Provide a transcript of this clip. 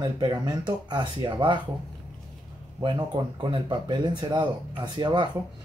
El pegamento hacia abajo, bueno, con el papel encerado hacia abajo.